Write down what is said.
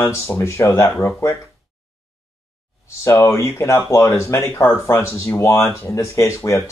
Let me show that real quick. So you can upload as many card fronts as you want. In this case, we have